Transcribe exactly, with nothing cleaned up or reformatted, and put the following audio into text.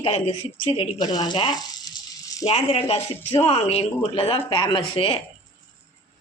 கிழங்கு chips ready பண்ணுவாங்க. நேந்திரங்காய் சிப்ஸும் அங்கே எங்கள் ஊரில் தான் ஃபேமஸ்ஸு.